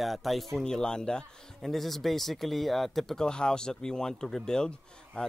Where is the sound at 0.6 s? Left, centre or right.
Centre.